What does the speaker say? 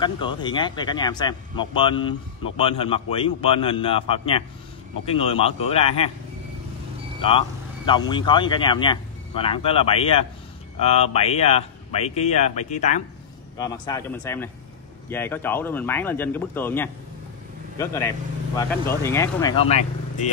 Cánh cửa thiện ác đây cả nhà em xem, một bên hình mặt quỷ, một bên hình Phật nha. Một cái người mở cửa ra ha. Đó, đồng nguyên khối nha cả nhà em nha. Và nặng tới là 7 kg 8. Rồi mặt sau cho mình xem nè. Về có chỗ để mình máng lên trên cái bức tường nha. Rất là đẹp. Và cánh cửa thiện ác của ngày hôm nay thì.